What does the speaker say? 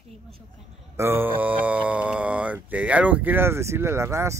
Suscribo a su canal. Oh, ¿algo que quieras decirle a la raza?